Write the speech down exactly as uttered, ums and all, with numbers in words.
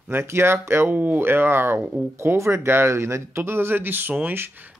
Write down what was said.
Né, que é, é, o, é a, o cover gallery, né, de todas as edições.